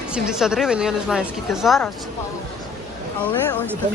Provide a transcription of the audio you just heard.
70 гривень, ну я не знаю, скільки зараз. Але ось.